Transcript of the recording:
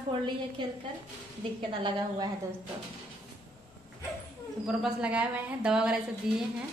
फोड़ ली है खेल कर, देख कितना लगा हुआ है दोस्तों। सुपर बस लगाए हुए हैं, दवा वगैरह सब दिए हैं।